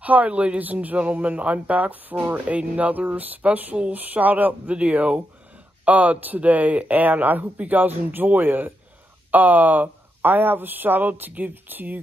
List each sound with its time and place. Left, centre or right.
0.0 s speech: right
4.7 s speech: right